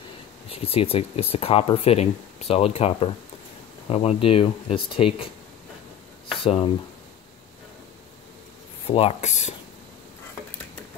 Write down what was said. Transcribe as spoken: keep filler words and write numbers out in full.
As you can see, it's a, it's a copper fitting, solid copper. What I want to do is take some flux.